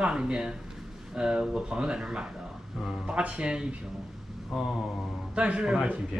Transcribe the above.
大那边，我朋友在那儿买的，8000一平。哦。但是那还挺便宜。